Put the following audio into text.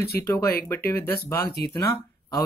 सीटों का 1/10 भाग जीतना।